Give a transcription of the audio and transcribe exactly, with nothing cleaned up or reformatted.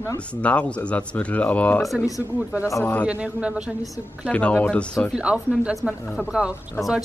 Ne? Das ist ein Nahrungsersatzmittel, aber... Aber ist ja nicht so gut, weil das ja für die Ernährung dann wahrscheinlich nicht so clever, wenn man genau, das halt zu viel aufnimmt, als man ja. verbraucht. Ja. Da sollte